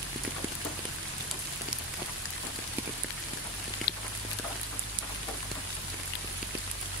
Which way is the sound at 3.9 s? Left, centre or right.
Left.